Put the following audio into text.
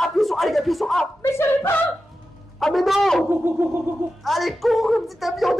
Appuyez sur A, les gars, appuyez sur A. Mais je savais pas. Ah, mais non. Cours, cours, cours, cours, cours, cours. Allez, cours, petit avion.